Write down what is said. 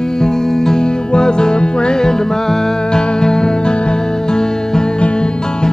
Was a friend of mine.